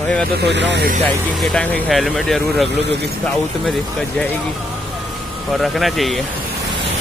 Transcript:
भाई मैं तो सोच रहा हूँ हिच हाइकिंग के टाइम एक हेलमेट ज़रूर रख लो, क्योंकि साउथ में दिक्कत जाएगी और रखना चाहिए।